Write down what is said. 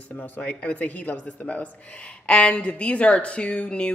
The most. So I would say he loves this the most. And these are two new